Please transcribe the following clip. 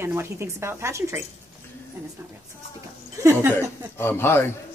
And what he thinks about pageantry. And it's not real, so speak up. Okay. Hi.